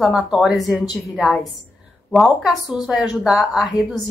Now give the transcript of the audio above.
Inflamatórias e antivirais. O alcaçuz vai ajudar a reduzir